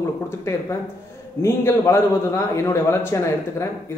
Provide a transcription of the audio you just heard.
உங்களுக்கு கொடுத்துக்கிட்டே இருப்பேன். நீங்கள் வளருவது தான் என்னுடைய வளர்ச்சியை நான் எடுத்துக்கிறேன். இது.